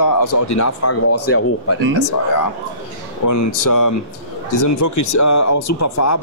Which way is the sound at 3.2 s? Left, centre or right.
Left.